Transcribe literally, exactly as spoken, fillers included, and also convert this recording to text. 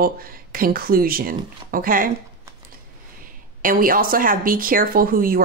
Conclusion, okay? And we also have be careful who you